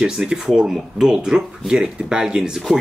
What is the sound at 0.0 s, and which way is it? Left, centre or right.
Speech, centre.